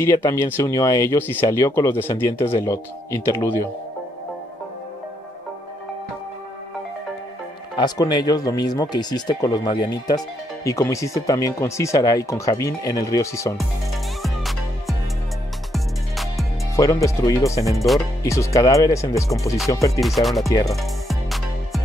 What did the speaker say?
Siria también se unió a ellos y se alió con los descendientes de Lot. Interludio. Haz con ellos lo mismo que hiciste con los madianitas y como hiciste también con Sísara y con Jabín en el río Cisón. Fueron destruidos en Endor y sus cadáveres en descomposición fertilizaron la tierra.